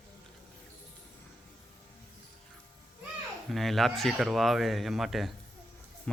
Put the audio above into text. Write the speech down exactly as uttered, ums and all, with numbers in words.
અને લાપસી કરવા આવે એ માટે.